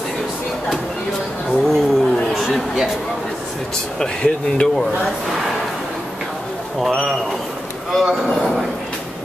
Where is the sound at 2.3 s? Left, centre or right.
Centre.